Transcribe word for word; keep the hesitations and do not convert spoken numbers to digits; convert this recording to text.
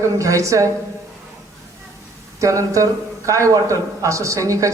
घ्यायचं आहे, त्यानंतर काय वाटल असं सैनिकाच्या.